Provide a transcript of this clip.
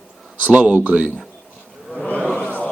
Слава Україні!